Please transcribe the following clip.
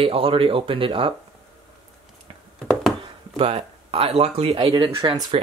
They already opened it up, but luckily I didn't transfer